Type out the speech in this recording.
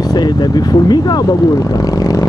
Deve formigar o bagulho, cara.